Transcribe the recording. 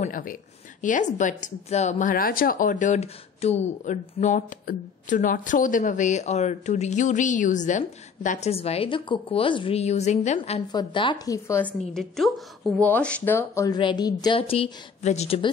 Away. Yes, but the Maharaja ordered to not throw them away or to reuse them. That is why the cook was reusing them, and for that he first needed to wash the already dirty vegetable.